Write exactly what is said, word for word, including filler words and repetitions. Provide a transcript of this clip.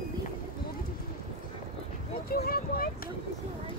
Don't you have one?